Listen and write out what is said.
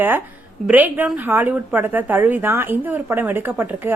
Break down Hollywood படத்தை தழுவிதான் இந்த ஒரு படம் எடுக்கப்பட்டிருக்கு.